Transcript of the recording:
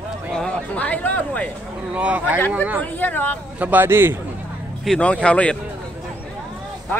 ไปรอหน่วย รอขายงัวงาม สบายดี พี่น้องชาวร้อยเอ็ด